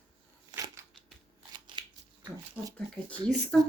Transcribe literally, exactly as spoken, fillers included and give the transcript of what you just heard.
Так, от таке тісто.